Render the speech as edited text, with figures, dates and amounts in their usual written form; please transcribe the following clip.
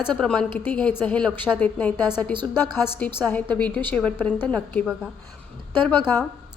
प्रमाण किती घ्यायचं हे लक्षात येत नाही, त्यासाठी सुद्धा खास टिप्स आहे, तर व्हिडिओ शेवटपर्यंत नक्की बघा. तर बघा.